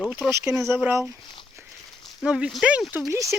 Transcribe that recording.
Трошки не забрав. Ну, в день то в лісі.